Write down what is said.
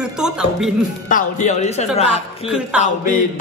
คือตู้เต่าบิน เต่าเดียวที่ฉันรักคือเต่าบิน